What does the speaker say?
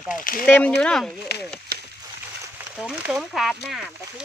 เต็มอยู่เนาะ โอเคอยู่ เออ สมขาดน้ำก็ถือ